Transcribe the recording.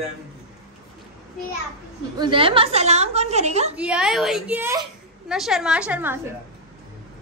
उज़ैमा सलाम कौन करेगा? किया है वही किया है ना, शर्मा शर्मा के।